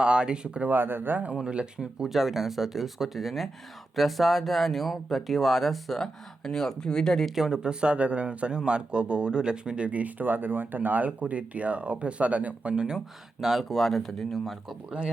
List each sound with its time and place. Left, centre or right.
0.0 s speech: centre
0.6 s speech: right
1.5 s speech: centre
2.0 s speech: centre
7.3 s speech: centre
7.6 s speech: centre
12.7 s speech: centre
13.4 s speech: centre